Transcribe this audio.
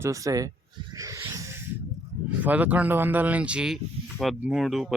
చూస్తే 1100 నుంచి 13.